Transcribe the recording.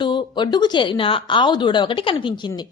ఒడ్డుకు చేరిన ఆవు దూడ ఒకటి కనిపించింది.